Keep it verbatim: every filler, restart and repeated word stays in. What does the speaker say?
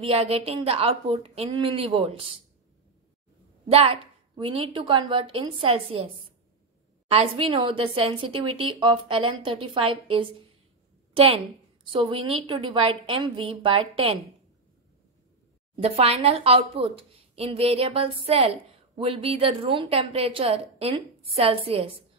We are getting the output in millivolts. That we need to convert in Celsius. As we know, the sensitivity of L M thirty-five is ten, so we need to divide M V by ten. The final output in variable cell will be the room temperature in Celsius.